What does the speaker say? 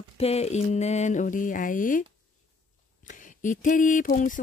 옆에 있는 우리 아이 이태리 봉수.